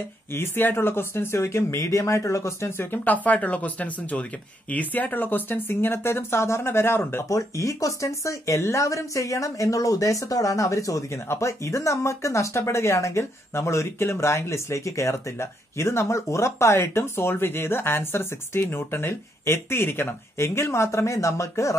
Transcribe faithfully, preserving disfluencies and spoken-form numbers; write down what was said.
Easy ആയിട്ടുള്ള questions ചോദിക്കും, medium ആയിട്ടുള്ള ക്വസ്റ്റ്യൻസ് ചോദിക്കും, ടഫ് ആയിട്ടുള്ള ക്വസ്റ്റ്യൻസും ചോദിക്കും. ഈസി ആയിട്ടുള്ള ക്വസ്റ്റ്യൻസ് ഇങ്ങനത്തേതും സാധാരണ വരാറുണ്ട്. അപ്പോൾ ഈ ക്വസ്റ്റ്യൻസ് എല്ലാവരും ചെയ്യണം എന്നുള്ള ഉദ്ദേശത്തോടാണ് അവർ ചോദിക്കുന്നത്. അപ്പൊ ഇത് നമുക്ക് നഷ്ടപ്പെടുകയാണെങ്കിൽ നമ്മൾ ഒരിക്കലും റാങ്ക് ലിസ്റ്റിലേക്ക് കയറത്തില്ല. ഇത് നമ്മൾ ഉറപ്പായിട്ടും സോൾവ് ചെയ്ത് ആൻസർ സിക്സ്റ്റീൻ ന്യൂട്ടണിൽ എത്തിയിരിക്കണം. എങ്കിൽ മാത്രമേ നമുക്ക്.